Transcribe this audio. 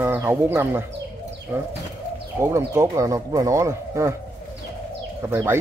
Hậu 4 năm nè. Đó. 4 năm cốt là nó cũng là nó nè ha. Cặp này 7.